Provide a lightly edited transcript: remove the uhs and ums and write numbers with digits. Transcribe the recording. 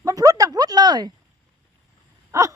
มันพลุดดังพลุดเลย เอา